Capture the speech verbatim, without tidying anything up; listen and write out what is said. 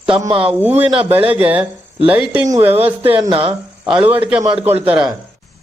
ತಮ್ಮ ಹೂವಿನ ಬೆಳೆಗೆ ಲೈಟಿಂಗ್ ವ್ಯವಸ್ಥೆಯನ್ನ ಅಳವಡಿಕೆ ಮಾಡ್ಕೊಳ್ತಾರೆ.